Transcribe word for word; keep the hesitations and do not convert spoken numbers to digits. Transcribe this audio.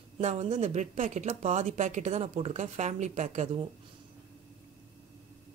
நான் வந்து அந்த ப்ரெட் பேக்கெட்டில் பாதி பேக்கெட்டு தான் நான் போட்டிருக்கேன், ஃபேமிலி பேக் அதுவும்.